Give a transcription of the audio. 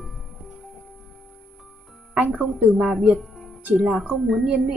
Anh không từ mà biệt, chỉ là không muốn liên lụy.